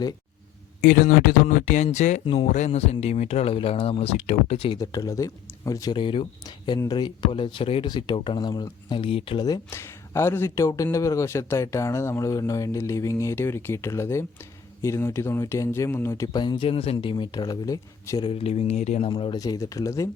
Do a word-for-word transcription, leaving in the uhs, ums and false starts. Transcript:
ഇരുന്നൂറ്റി തൊണ്ണൂറ്റി അഞ്ച് നൂറ് എന്ന സെൻറ്റിമീറ്റർ അളവിലാണ് നമ്മൾ സിറ്റ് ഔട്ട് ചെയ്തിട്ടുള്ളത്. ഒരു ചെറിയൊരു എൻട്രി പോലെ ചെറിയൊരു സിറ്റ് ഔട്ടാണ് നമ്മൾ നൽകിയിട്ടുള്ളത്. ആ ഒരു സിറ്റ് ഔട്ടിന്റെ പിറകുവശത്തായിട്ടാണ് നമ്മൾ വീടിന് വേണ്ടി ലിവിങ് ഏരിയ ഒരുക്കിയിട്ടുള്ളത്. ഇരുന്നൂറ്റി തൊണ്ണൂറ്റി അഞ്ച് മുന്നൂറ്റി പതിനഞ്ച് എന്ന സെൻറ്റിമീറ്റർ അളവിൽ ചെറിയൊരു ലിവിങ് ഏരിയ നമ്മളവിടെ ചെയ്തിട്ടുള്ളത്.